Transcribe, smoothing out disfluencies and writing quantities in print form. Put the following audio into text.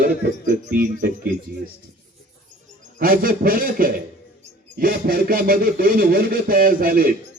फक्त 3% जीएसटी. हा जो फरक आहे, या फरकामध्ये दोन वर्ग तयार झाले.